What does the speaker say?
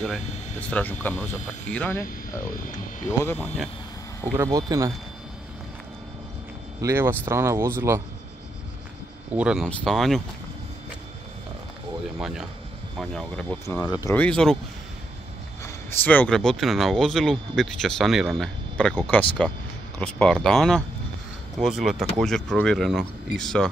Te stražnju kameru za parkiranje. Evo imamo i ovdje manje ogrebotine. Lijeva strana vozila u urednom stanju. Ovdje manja ogrebotina na retrovizoru. Sve ogrebotine na vozilu biti će sanirane preko kaska kroz par dana. Vozilo je također provjereno i sa